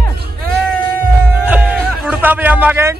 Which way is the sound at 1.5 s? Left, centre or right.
Centre.